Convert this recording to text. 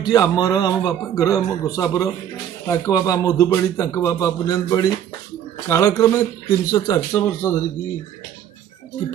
ଆମର, ଆମ ବାପାଙ୍କର, ଆମ ଗୋସାପର, ତାଙ୍କ ବାପା ମଧୁପାଣି, ତାଙ୍କ ବାପା ପୁଣ୍ୟାନ୍ତ ପାଣି, କାଳକ୍ରମେ 300-400 ବର୍ଷ ଧରିକି।